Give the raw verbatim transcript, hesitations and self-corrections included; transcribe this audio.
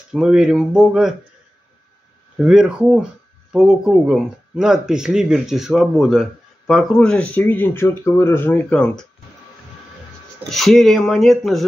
Мы верим в Бога. Вверху полукругом надпись «Либерти», «Свобода». По окружности виден четко выраженный кант. Серия монет называется.